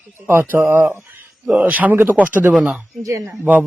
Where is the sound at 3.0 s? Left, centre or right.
Right.